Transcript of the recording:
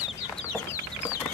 (no speech)